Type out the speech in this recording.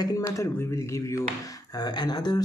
Second method, we will give you another.